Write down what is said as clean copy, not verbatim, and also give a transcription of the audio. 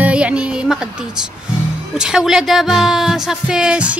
يعني ما قديتش. وتحولها دابا صافي.